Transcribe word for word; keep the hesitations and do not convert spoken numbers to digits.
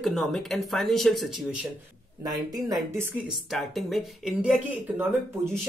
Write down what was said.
Economic and financial situation. Nineteen nineties की starting में India की इकोनॉमिक पोजीशन।